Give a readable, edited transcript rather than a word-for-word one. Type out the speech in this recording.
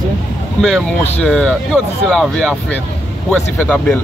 Men monchè, yo di se lave a fèt, ou wè si fèt a bèl.